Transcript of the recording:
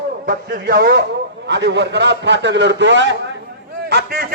बक्षीस घ्यावं आणि वरकरा फाटक लढतोय अतिशय.